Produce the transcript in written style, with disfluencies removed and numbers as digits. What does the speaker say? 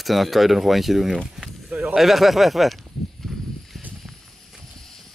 En dan kan je er nog wel eentje doen, joh. Hey, weg, weg, weg, weg.